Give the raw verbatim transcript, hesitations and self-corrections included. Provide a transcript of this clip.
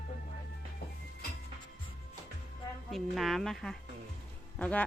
ริมน้ำนะคะ แล้วก็